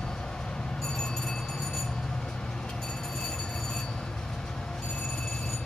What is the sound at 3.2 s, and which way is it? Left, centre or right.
Train, centre.